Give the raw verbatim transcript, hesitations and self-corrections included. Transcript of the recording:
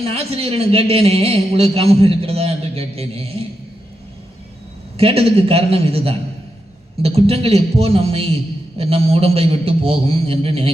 ஆசிரியரிடம் கேட்டேனே, உங்களுக்கு காமம் இருக்கிறதா என்று கேட்டேனே. கேட்டதுக்கு காரணம் இதுதான். இந்த குற்றங்கள் எப்போ நம்மை நம் உடம்பை விட்டு போகும் என்று நினை.